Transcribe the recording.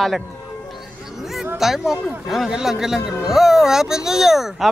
Alek. Time up. Kilang, kilang, kilang. Oh, Happy New Year.